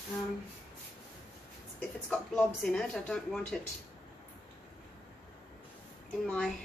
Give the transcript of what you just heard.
If it's got blobs in it, I don't want it in my